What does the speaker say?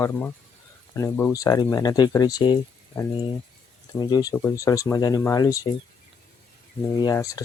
અને બહુ સારી મહેનત કરી છે. અને તમે જોઈ શકો છો, સરસ મજાની માળી છે અને આ સરસ.